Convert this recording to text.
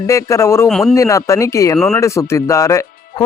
ಅವರು ಮುಂದಿನ ತನಿಖೆಯನ್ನು ನಡೆಸುತ್ತಿದ್ದಾರೆ.